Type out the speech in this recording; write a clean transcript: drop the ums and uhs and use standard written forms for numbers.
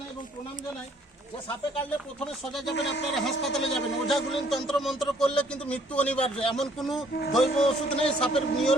এবং প্রণাম জানাই যে সাপে কাটলে প্রথমে সোজা যাবেন, আপনারা হাসপাতালে যাবেন। ওঝাগুলিন তন্ত্র মন্ত্র করলে কিন্তু মৃত্যু অনিবার্য। এমন কোনো দৈব ওষুধ নেই সাপের।